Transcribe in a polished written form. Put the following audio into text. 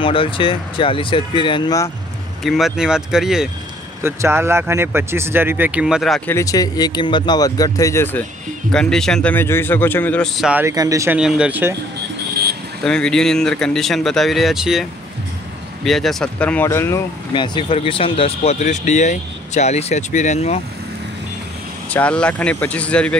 Model છે, 40 HP રેન્જમાં. કિંમતની વાત કરીએ તો 4,25,000 રૂપિયા કિંમત રાખેલી છે. એ કિંમતમાં વધઘટ થઈ જશે. કન્ડિશન તમે જોઈ શકો છો મિત્રો, સારી કન્ડિશનની અંદર છે. તમે વિડીયોની અંદર કન્ડિશન બતાવી રહ્યા છીએ. 2017 મોડલનું Massey Fergusson 1035 D I, 40 HP રેન્જમાં, 4,25,000 રૂપિયા.